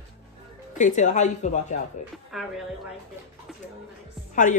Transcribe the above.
Okay, Taylor, how you feel about your outfit? I really like it. It's really nice. How do your